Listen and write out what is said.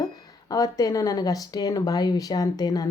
ಅವತ್ತೇನು ನನಗೆ ಅಷ್ಟೇನು ಬಾಯಿ ವಿಷ ಅಂತೇನು.